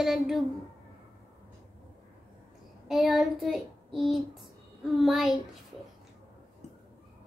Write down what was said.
Gonna do and also eat my face.